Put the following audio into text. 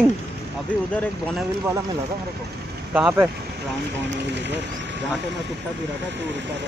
अभी उधर एक बोनेविल वाला मिला था मेरे को। कहाँ पे? प्राइम बोनेविल, उधर जहाँ पे मैं सुट्टा पी रहा था, तू रुका था।